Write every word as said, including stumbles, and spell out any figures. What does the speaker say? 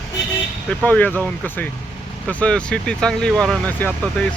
ते पाहूया जाऊन कसं आहे. तसं सिटी चांगली आहे वाराणसी. आता ते.